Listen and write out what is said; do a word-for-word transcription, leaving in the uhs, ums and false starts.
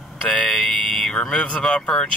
They removed the bumper.